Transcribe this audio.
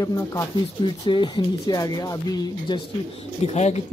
अपना काफ़ी स्पीड से नीचे आ गया। अभी जस्ट दिखाया कितना।